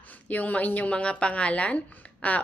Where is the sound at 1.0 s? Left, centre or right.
Left.